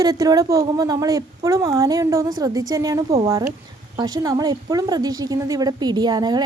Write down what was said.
ചുരത്തിലൂടെ പോകുമ്പോൾ നമ്മൾ എപ്പോഴും ആനയുണ്ടോ എന്ന് ശ്രദ്ധിച്ച് തന്നെയാണ് പോവാറ്. പക്ഷെ നമ്മൾ എപ്പോഴും പ്രതീക്ഷിക്കുന്നത് ഇവിടെ പിടിയാനകൾ.